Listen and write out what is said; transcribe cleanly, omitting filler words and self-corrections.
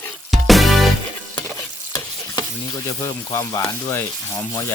วันนี้ก็จะเพิ่มความหวานด้วยหอมหัวใหญ่